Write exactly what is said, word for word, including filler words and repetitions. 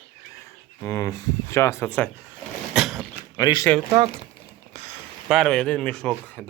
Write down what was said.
М, Часто це рішив так. Перший один мішок.